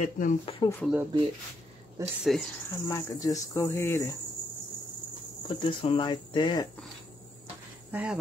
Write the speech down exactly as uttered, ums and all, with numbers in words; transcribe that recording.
Let them proof a little bit. Let's see. I might could just go ahead and put this one like that. I have